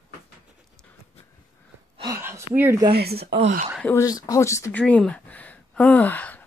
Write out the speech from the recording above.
Oh, that was weird, guys. Oh, it was all just a dream. Oh.